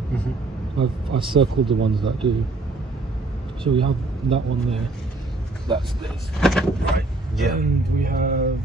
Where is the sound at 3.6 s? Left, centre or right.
Right.